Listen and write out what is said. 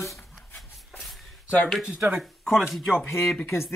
So Richard's done a quality job here because